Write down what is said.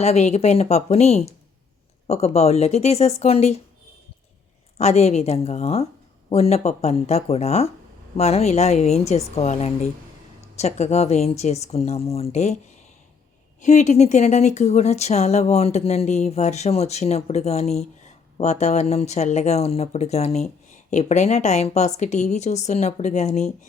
అలా వేగిపోయిన పప్పుని ఒక బౌల్లోకి తీసేసుకోండి. అదేవిధంగా ఉన్న పప్పు అంతా కూడా మనం ఇలా వేయించేసుకోవాలండి. చక్కగా వేయించేసుకున్నాము అంటే వీటిని తినడానికి కూడా చాలా బాగుంటుందండి. వర్షం వచ్చినప్పుడు కానీ, వాతావరణం చల్లగా ఉన్నప్పుడు కానీ, ఎప్పుడైనా టైంపాస్కి టీవీ చూస్తున్నప్పుడు కానీ.